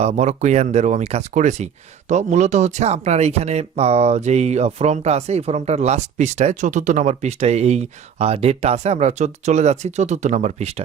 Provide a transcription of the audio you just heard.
মরক্কোয়ানদেরও আমি কাজ করেছি। তো মূলত হচ্ছে আপনার এইখানে যেই ফর্মটা আছে, এই ফর্মটার লাস্ট পৃষ্ঠায়, চতুর্থ নম্বর পৃষ্ঠায় এই ডেটটা আছে। আমরা চলে যাচ্ছি চতুর্থ নম্বর পৃষ্ঠায়।